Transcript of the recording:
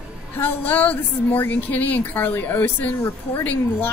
Hello, this is Morgan Kinney and Carly Osin reporting live.